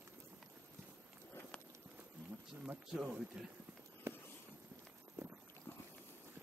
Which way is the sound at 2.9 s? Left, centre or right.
Centre.